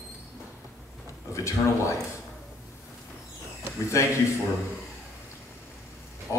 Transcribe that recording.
of eternal life. We thank you for